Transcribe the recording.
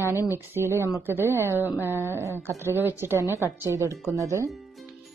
ഞാൻ മിക്സിയിൽ നമുക്കിത് കത്രിക വെച്ചിട്ട് തന്നെ കട്ട് ചെയ്തെടുക്കുന്നത്.